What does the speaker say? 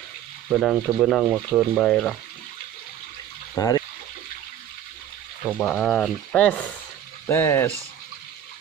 Benang teu beunang mah keun bae lah. Tarik. Cobaan tes. Tes.